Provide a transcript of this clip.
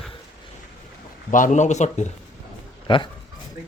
बानू नाव कसं वाटतं हा?